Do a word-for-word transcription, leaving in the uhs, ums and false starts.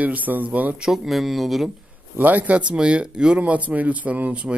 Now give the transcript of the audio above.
Ayırırsanız bana çok memnun olurum. Like atmayı, yorum atmayı lütfen unutmayın.